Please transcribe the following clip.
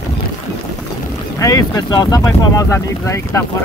É isso, pessoal, só para informar os amigos aí que tá fora.